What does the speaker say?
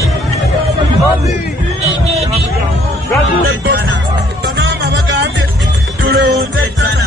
Bamaama bagambye tulonde.